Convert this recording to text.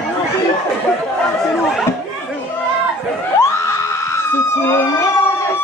Si tu es né dans une